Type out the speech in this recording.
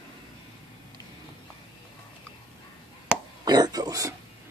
There it goes.